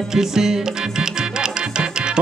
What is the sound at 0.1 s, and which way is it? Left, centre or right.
Music, centre.